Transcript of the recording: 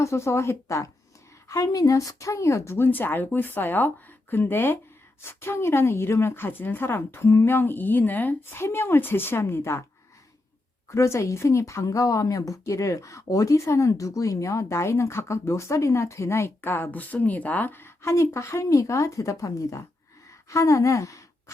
하소서 했다. 할미는 숙향이가 누군지 알고 있어요. 근데 숙향이라는 이름을 가진 사람 동명이인을 3명을 제시합니다. 그러자 이승이 반가워하며 묻기를 어디 사는 누구이며 나이는 각각 몇 살이나 되나이까 묻습니다. 하니까 할미가 대답합니다. 하나는